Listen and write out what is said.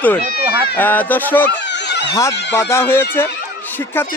দর্শক, হাত বাঁধা হয়েছে শিক্ষার্থী।